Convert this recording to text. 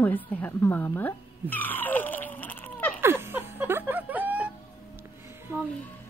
Was that Mama? Mommy.